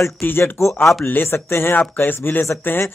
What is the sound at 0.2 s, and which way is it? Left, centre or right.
Speech, left.